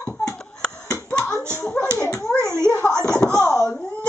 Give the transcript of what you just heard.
But I'm trying really hard. Oh,